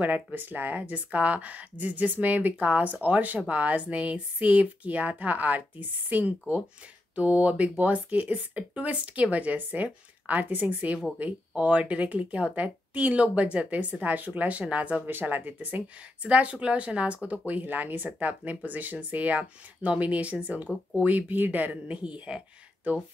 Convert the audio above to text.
बड़ा ट्विस्ट लाया जिसमें विकास और शहबाज ने सेव किया था आरती सिंह को। तो बिग बॉस के इस ट्विस्ट के वजह से आरती सिंह सेव हो गई और डायरेक्टली क्या होता है, तीन लोग बच जाते हैं, सिद्धार्थ शुक्ला, शहनाज और विशाल आदित्य सिंह। सिद्धार्थ शुक्ला और शहनाज को तो कोई हिला नहीं सकता अपने पोजीशन से या नॉमिनेशन से, उनको कोई भी डर नहीं है। तो।